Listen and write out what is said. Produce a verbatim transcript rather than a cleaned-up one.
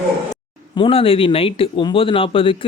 மூணாம் தேதி நைட்டு ஒம்பது நாற்பதுக்கு.